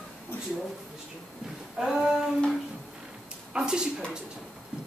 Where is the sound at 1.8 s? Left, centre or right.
Centre.